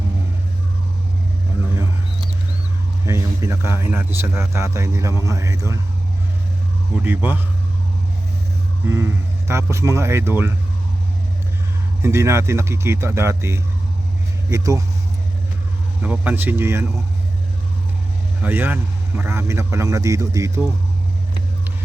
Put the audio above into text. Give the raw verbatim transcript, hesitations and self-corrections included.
Oh. Ano yun? Yan yung pinakain natin sa tatay nila, mga idol. O, di ba? Hmm. Tapos mga idol, hindi natin nakikita dati. Ito. Napapansin nyo yan, oh. Ayan, marami na palang nadido dito.